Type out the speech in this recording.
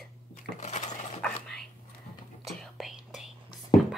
So these are my two paintings.